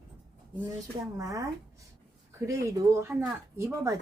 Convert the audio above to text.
있는 수량만 그레이로 하나 입어봐.